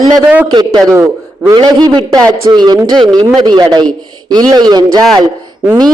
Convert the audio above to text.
நல்லதோ கெட்டதோ விலகிவிட்டாச்சு என்று நிம்மதியடை. இல்லை என்றால் நீ.